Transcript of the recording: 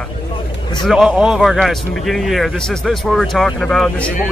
This is all of our guys from the beginning of the year. This is what we're talking about. This is what